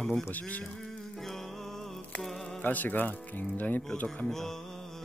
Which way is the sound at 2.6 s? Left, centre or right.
Left.